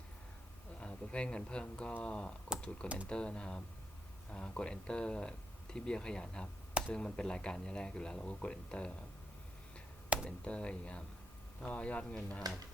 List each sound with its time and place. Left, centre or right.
0.8 s speech: centre
10.2 s speech: centre